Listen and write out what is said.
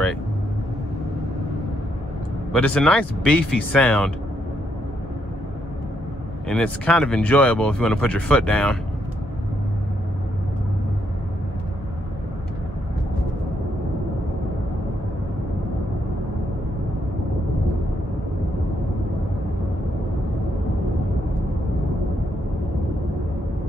But it's a nice beefy sound, and it's kind of enjoyable if you want to put your foot down.